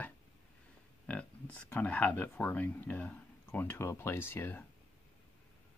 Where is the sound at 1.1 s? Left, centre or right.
Centre.